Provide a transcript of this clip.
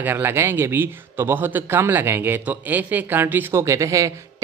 अगर लगाएंगे भी तो बहुत कम लगाएंगे। तो ऐसे कंट्रीज़ को कहते हैं।